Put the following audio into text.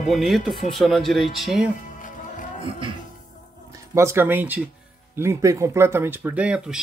Bonito, funcionando direitinho. Basicamente, limpei completamente por dentro.